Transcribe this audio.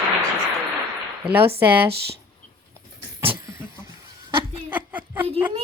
Hello, Sesh. Did you